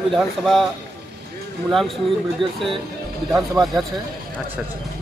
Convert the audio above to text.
विधानसभा Mulayam Singh brigade से विधानसभा अध्यक्ष है। अच्छा।